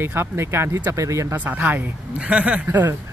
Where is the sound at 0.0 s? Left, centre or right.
Right.